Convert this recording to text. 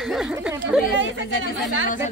Pensé que se me iba a